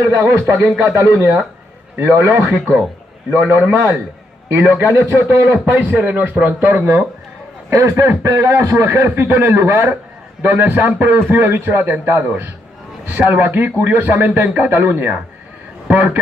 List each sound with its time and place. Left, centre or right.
0.0 s a man's voice: right
2.5 s a man's voice: right
5.7 s speech: right
7.9 s a man's voice: right